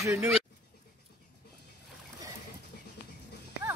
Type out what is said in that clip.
Your new.